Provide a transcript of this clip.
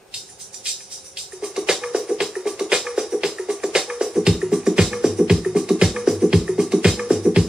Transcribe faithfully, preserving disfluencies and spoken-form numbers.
(no speech)